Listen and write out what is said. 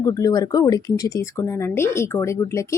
గుడ్లు వరకు ఉడికించి తీసుకున్నానండి. ఈ కోడిగుడ్లకి.